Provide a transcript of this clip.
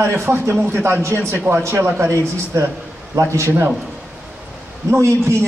Are foarte multe tangențe cu acela care există la Chișinău. Nu e bine.